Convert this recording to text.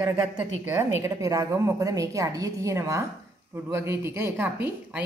කරගත්ත ටික මේකට පෙරාගමු. මොකද මේකේ අඩියේ තියෙනවා රොඩු වගේ ටික. ඒක අපි අයින්.